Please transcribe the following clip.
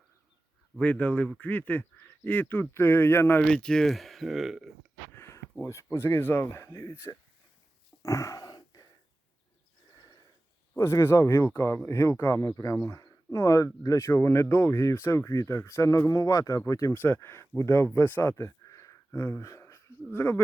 Видалив квіти. І тут я навіть ось позрізав, дивіться. Позрізав гілками прямо. Ну, а для чого вони довгі і все в квітах. Все нормувати, а потім все буде обвисати. Зробив.